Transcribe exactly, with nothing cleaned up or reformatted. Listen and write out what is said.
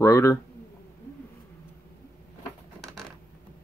rotor.